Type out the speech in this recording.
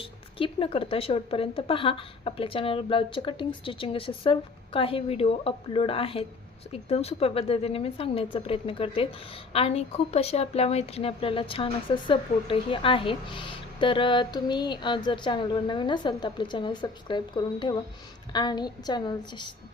Skip न करता शेवटपर्यंत पहा. आपल्या चॅनलवर ब्लाऊजचे कटिंग, स्टिचिंग असे सर्व काही व्हिडिओ अपलोड आहेत. एकदम सोप्या पद्धतीने मी सांगण्याचा प्रयत्न करते आणि खूप असे आपल्या मैत्रिणी आपल्याला छान असं सपोर्टही आहे. तर तुम्ही जर चॅनलवर नवीन असाल तर आपलं चॅनल सबस्क्राईब करून ठेवा आणि चॅनलचे.